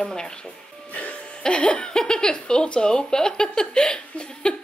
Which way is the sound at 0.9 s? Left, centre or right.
Left.